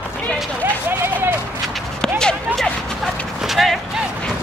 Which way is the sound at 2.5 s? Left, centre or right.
Centre.